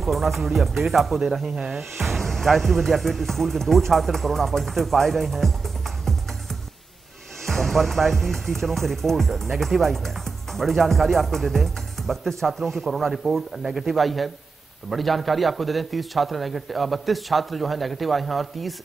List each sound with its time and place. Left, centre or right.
0.0 s speech: centre
7.4 s speech: centre